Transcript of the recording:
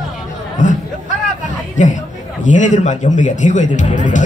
어? 야, 얘네들만 연맥이야. 대구 애들만 연맥이야.